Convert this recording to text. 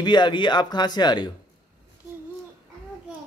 भी आ गई है। आप कहाँ से आ रहे हो?